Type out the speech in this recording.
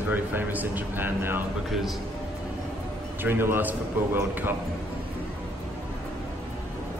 Very famous in Japan now because during the last Football World Cup,